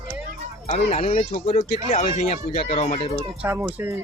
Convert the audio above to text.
આવી નાની નાની છોકરીઓ કેટલી આવે છે અહીંયા પૂજા કરવા માટે રોજ? ઓછામાં ઓછી.